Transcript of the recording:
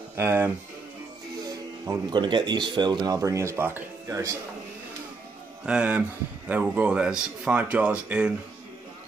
I'm going to get these filled and I'll bring you back. Guys, there we go. There's 5 jars in.